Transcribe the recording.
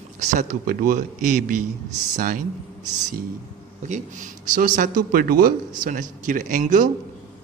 1 per 2 AB sin C. Okay, so 1 per 2, so nak kira angle.